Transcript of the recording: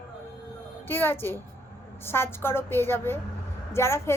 ঠিক আছে, সার্চ করো, পেয়ে যাবে। যারা।